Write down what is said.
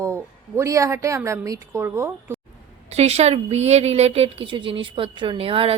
গড়িয়াহাটে আমরা মিট করব। তৃষার বিয়ে রিলেটেড কিছু জিনিসপত্র নেওয়ার।